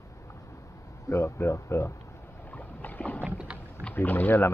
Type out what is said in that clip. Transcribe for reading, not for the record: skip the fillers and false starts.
Được, được, được. Team này là.